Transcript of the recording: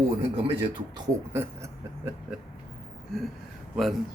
นึงก็ไม่ใช่ถูกๆนะ มัน